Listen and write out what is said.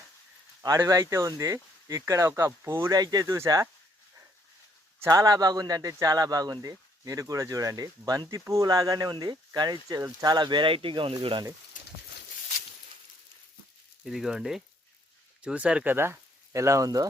అడవి అయితే ఉంది. ఇక్కడ ఒక పువ్వు అయితే చూసా, చాలా బాగుంది, అంటే చాలా బాగుంది. మీరు కూడా చూడండి, బంతి పువ్వు లాగానే ఉంది కానీ చాలా వెరైటీగా ఉంది చూడండి. ఇదిగోండి, చూసారు కదా ఎలా ఉందో.